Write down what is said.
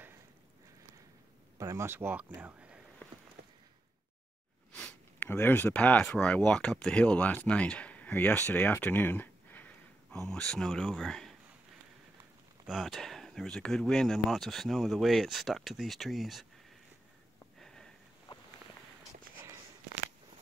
But I must walk now. Well, there's the path where I walked up the hill last night, or yesterday afternoon. Almost snowed over. But there was a good wind and lots of snow the way it stuck to these trees.